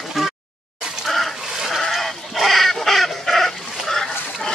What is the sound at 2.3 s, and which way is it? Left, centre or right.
Fowl, centre.